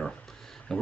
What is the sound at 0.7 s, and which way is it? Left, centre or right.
Speech, centre.